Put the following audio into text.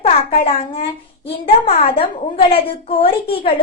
பார்க்கலாங்க. இந்த மாதம் உங்களது கோரிக்கைகளும்